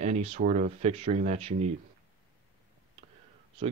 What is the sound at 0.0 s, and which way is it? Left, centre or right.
Speech, centre.